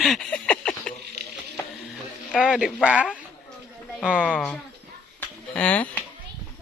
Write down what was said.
Oh, di ba? Oh. Ha?